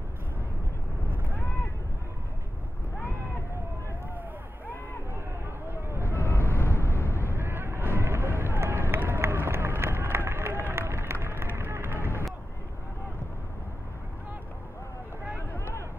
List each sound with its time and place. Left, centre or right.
1.3 s vehicle: left
6.0 s vehicle: left
7.3 s vehicle: right
8.0 s run: right
15.5 s a sound: left